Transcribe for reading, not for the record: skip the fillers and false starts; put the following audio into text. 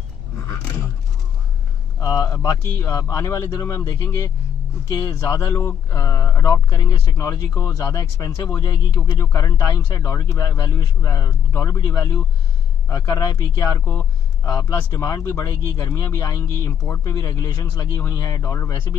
बाकी आने वाले दिनों में हम देखेंगे कि ज़्यादा लोग अडॉप्ट करेंगे इस टेक्नोलॉजी को, ज़्यादा एक्सपेंसिव हो जाएगी, क्योंकि जो करंट टाइम्स है, डॉलर की वैल्यू, डॉलर भी डिवैल्यू कर रहा है पीकेआर को, प्लस डिमांड भी बढ़ेगी, गर्मियाँ भी आएंगी, इंपोर्ट पे भी रेगुलेशंस लगी हुई हैं, डॉलर वैसे भी।